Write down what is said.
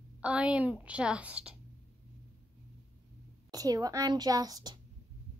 I am just. Two, I'm just.